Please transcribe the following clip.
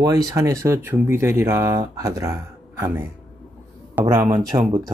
여호와의 산에서 준비되리라 하더라. 아멘. 아브라함은 처음부터.